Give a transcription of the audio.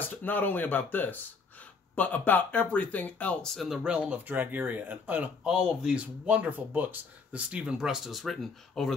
Not only about this, but about everything else in the realm of Dragaera and all of these wonderful books that Steven Brust has written over